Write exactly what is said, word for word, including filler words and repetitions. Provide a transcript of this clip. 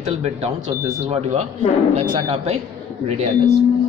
Little bit down. So this is what your flexor carpi radialis.